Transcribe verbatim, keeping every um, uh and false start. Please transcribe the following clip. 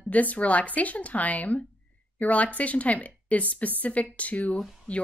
This relaxation time, your relaxation time is specific to your